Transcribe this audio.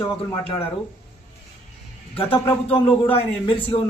మాట్లాడారు. గత ప్రభుత్వంలో కూడా ఆయన ఎమ్మెల్సీగా ఉన్న.